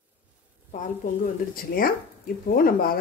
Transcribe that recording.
பால் பொங்கு வந்துடுச்சு இல்லையா? இப்போது நம்ம